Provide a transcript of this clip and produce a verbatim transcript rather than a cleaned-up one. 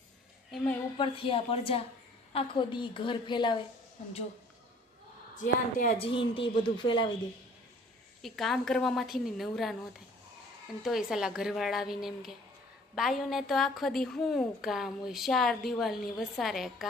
એમાંય ઉપરથી આ પરજા આખો દી ઘર ફેલાવે. આમ જો, જ્યાં ત્યાં જીન તે બધું ફેલાવી દે. એ કામ કરવામાંથી ની નવરા ન થાય. અને તોય સાલા ઘરવાળા આવીને એમ કે બાયુને તો આખો દી શું કામ હોય, ચાર દિવાલની વસારે કામ.